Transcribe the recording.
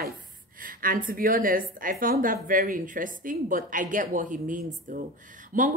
And to be honest, I found that very interesting, but I get what he means though. Mungo.